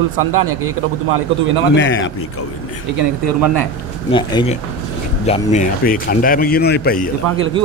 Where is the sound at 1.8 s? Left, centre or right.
Left.